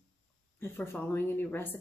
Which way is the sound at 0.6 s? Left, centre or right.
Left.